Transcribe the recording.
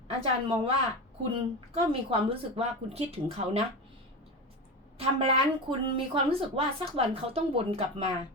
อาจารย์มองว่าคุณก็มีความรู้สึกว่าคุณคิดถึงเขานะ Temperance คุณมีความรู้สึกว่าสักวันเขาต้องวนกลับมา